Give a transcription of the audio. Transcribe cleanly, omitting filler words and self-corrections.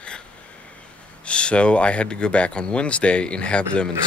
So I had to go back on Wednesday and have them